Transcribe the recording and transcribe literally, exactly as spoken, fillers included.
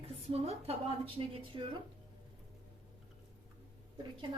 Kısmını tabağın içine getiriyorum. Böyle kenar.